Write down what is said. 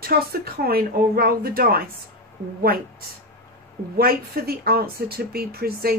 Toss a coin or roll the dice. Wait. Wait for the answer to be presented.